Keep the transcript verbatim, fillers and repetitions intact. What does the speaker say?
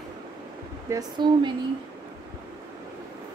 There are so many.